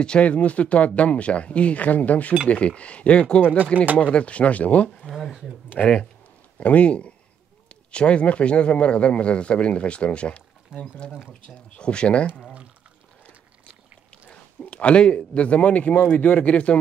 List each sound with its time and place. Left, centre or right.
0.2 s a man's voice: left
3.7 s speech: right
4.0 s a man's voice: left
5.0 s a sound: left
5.8 s a man's voice: left
14.7 s a man's voice: left